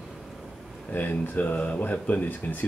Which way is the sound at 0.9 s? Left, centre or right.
Left.